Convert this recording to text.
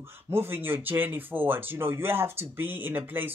Moving your journey forward. You have to be in a place.